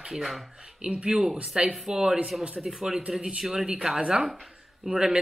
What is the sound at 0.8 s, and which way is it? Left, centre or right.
A man's voice, right.